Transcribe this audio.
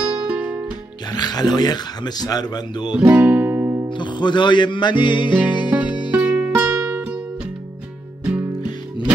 گر خلایق همه سروند و تو خدای منی.